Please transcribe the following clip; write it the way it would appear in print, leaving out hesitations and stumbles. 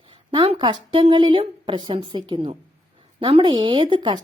നാം കഷ്ടങ്ങളിലും പ്രശംസിക്കുന്നു. നമ്മുടെ ഏത്